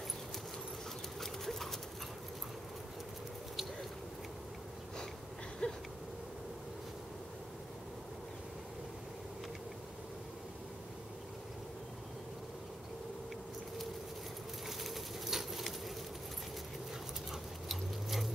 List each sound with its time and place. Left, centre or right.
1.2 s dog: centre
5.6 s a sound: left
14.7 s bird: centre
17.3 s dog: centre